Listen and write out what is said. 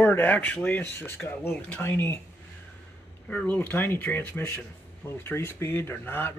Actually, it's just got a little tiny, they're a little tiny transmission, little 3-speed. They're not